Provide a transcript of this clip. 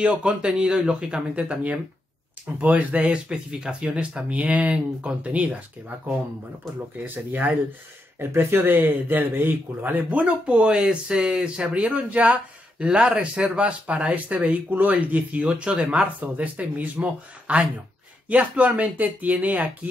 Contenido y lógicamente también pues de especificaciones también contenidas, que va con, bueno, pues lo que sería el precio del vehículo, ¿vale? Bueno, pues se abrieron ya las reservas para este vehículo el 18 de marzo de este mismo año. Y actualmente tiene aquí